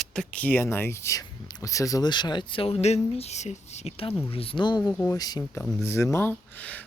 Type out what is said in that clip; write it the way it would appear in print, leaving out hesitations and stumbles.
Таке навіть. Оце залишається один місяць, і там уже знову осінь, там зима.